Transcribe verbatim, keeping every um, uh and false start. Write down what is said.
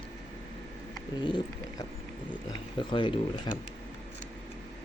ครับ ค่อยๆดูนะครับ